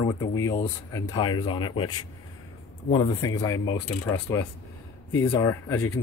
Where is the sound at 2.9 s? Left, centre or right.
Centre.